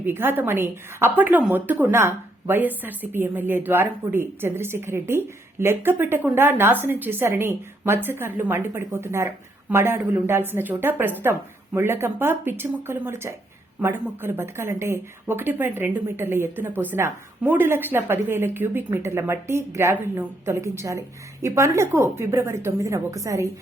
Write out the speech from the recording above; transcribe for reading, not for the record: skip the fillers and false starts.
విఘాతమని అప్పట్లో మొత్తుకున్న వైఎస్సార్సీపీ ఎమ్మెల్యే ద్వారంపూడి చంద్రశేఖర్ రెడ్డి లెక్క పెట్టకుండా నాశనం చేశారని మత్స్యకారులు మండిపడిపోతున్నారు. మడ అడవులు ఉండాల్సిన చోట ప్రస్తుతం ముళ్లకంప, పిచ్చి మొక్కలు మొలిచాయి. మడ మొక్కలు బతకాలంటే 1.2 మీటర్ల ఎత్తున పోసిన 3,10,000 క్యూబిక్ మీటర్ల మట్టి, గ్రావెల్ను తొలగించాలి. ఈ పనులకు ఫిబ్రవరి 9న ఒకసారి,